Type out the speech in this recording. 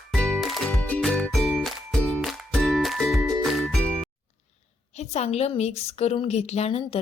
हे चांगलं मिक्स करून घेतल्यानंतर.